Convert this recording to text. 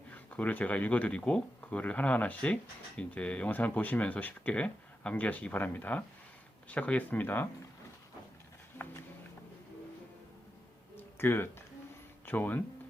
그거를 제가 읽어드리고 그거를 하나하나씩 이제 영상을 보시면서 쉽게 암기하시기 바랍니다. 시작하겠습니다. Good, 좋은.